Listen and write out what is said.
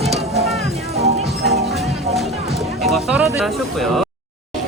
이거 썰어 하셨고요.